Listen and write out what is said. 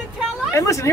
And listen,